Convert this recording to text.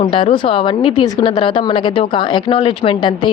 ఉంటారు. సో అవన్నీ తీసుకున్న తర్వాత మనకైతే ఒక ఎక్నాలెడ్జ్మెంట్ అంతే.